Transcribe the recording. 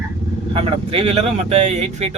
ಹಾಂ madam, three wheeler ಮತ್ತು 8 feet.